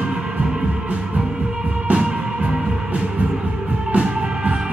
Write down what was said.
(no speech)